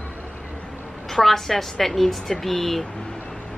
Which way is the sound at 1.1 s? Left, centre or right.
Centre.